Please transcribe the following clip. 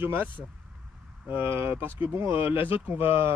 Biomasse. Parce que bon, l'azote qu'on va